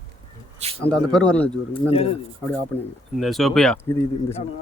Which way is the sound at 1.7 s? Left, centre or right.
Left.